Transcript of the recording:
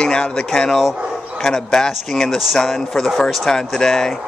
Out of the kennel, kind of basking in the sun for the first time today.